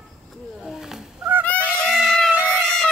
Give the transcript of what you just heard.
Yeah.